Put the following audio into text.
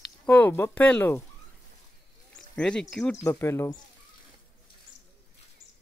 Oh, buffalo. Very cute buffalo.